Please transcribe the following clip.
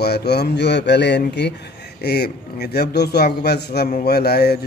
है। तो हम जो है पहले इनकी जब दोस्तों आपके पास ऐसा मोबाइल आए।